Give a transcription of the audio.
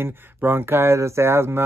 Bronchitis, asthma.